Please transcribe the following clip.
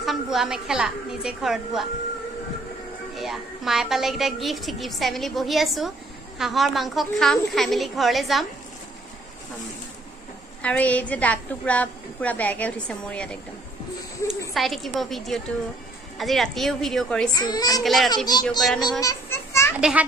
এখন বোৱা মেখেলা, নিজে ঘৰত বোৱা। এয়া মায়ে পালে এইকেইটা গিফ্ট। গিফ্ট চাই মেলি বহি আছো। হাঁহৰ মাংস খাম, খাই মেলি ঘৰলৈ যাম। আৰু এই যে দাগটো পূৰা পূৰা বেয়াকৈ উঠিছে মোৰ ইয়াত একদম। চাই থাকিব ভিডিঅ'টো। আজি ৰাতিও ভিডিঅ' কৰিছোঁ, সোনকালে ৰাতি ভিডিঅ' কৰা নহয়। দেহা।